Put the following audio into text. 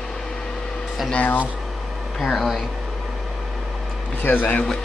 And now, apparently, because I